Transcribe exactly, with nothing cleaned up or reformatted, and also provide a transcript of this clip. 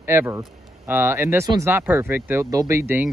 ever. Uh, and this one's not perfect. There'll, there'll be dings.